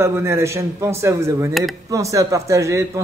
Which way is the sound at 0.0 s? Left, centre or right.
Centre.